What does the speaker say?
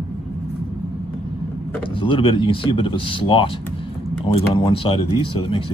There's a little bit, you can see a bit of a slot always on one side of these, so that makes it